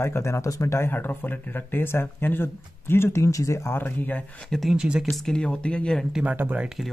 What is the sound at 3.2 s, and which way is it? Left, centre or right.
Speech, left.